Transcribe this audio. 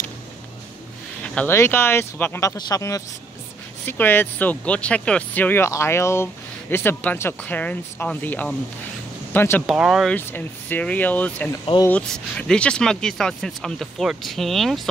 Hello you guys, welcome back to Shopping with Secrets. So go check your cereal aisle. There's a bunch of clearance on the bunch of bars and cereals and oats. They just marked these out since the 14th. So.